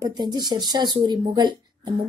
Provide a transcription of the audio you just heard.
45 Sher Shah Suri Mughal. இந்த